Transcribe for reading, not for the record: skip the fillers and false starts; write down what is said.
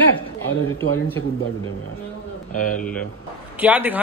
अरे रितु आर्यन से कुछ बात दे यार। हेलो क्या दिखा।